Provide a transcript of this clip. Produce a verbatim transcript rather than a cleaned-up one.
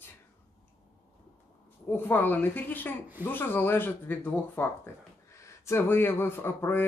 Ухвалених рішень дуже залежить від двох факторів. Це виявив проект.